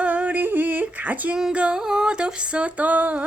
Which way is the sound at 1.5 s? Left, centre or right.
Right.